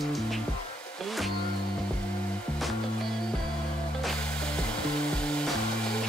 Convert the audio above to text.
(no speech)